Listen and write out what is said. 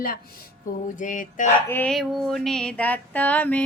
पूजेत येऊन दात.